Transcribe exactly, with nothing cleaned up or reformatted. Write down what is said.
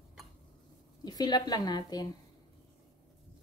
I-fill up lang natin.